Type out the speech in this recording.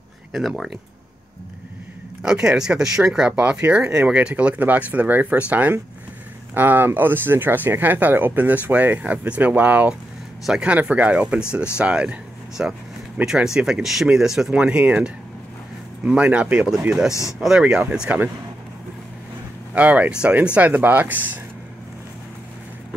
in the morning. Okay, I just got the shrink wrap off here, and we're going to take a look in the box for the very first time. Oh, this is interesting. I kind of thought it opened this way. It's been a while, so I kind of forgot it opens to the side. So let me try and see if I can shimmy this with one hand. Might not be able to do this. Oh, there we go. It's coming. All right, so inside the box,